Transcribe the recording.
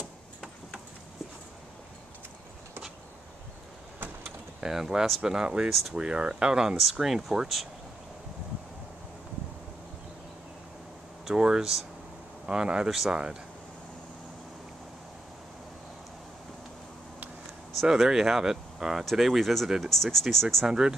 And last but not least, we are out on the screened porch. Doors on either side. So there you have it. Today we visited 6600